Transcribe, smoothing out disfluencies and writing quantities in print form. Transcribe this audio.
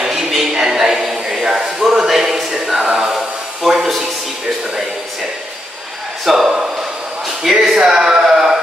Living and dining area. Siguro dining set na around 4 to 6 seaters na dining set. So, here is a